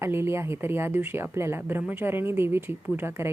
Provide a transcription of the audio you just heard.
आलेली आहे. तर या दिवशी आपल्याला ब्रह्मचारिणी देवीची पूजा करायची.